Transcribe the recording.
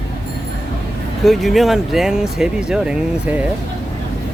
그 유명한 랭셉이죠. 랭셉.